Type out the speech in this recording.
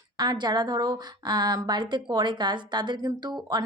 আর যারা ধরো বাড়িতে করে কাজ, তাদের কিন্তু অনেক।